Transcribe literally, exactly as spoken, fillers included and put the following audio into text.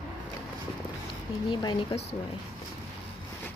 นี่นี่ใบนี้ก็สวย